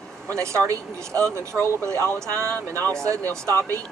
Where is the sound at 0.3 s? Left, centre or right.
Right.